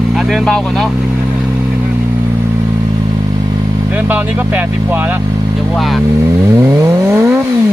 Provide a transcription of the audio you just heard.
อ่ะเดินเบาก่อนเนาะ เดินเบานี่ก็ 80 กว่าแล้ว เดี๋ยวว่า